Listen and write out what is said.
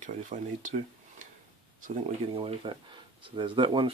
Coat if I need to. So I think we're getting away with that. So there's that one.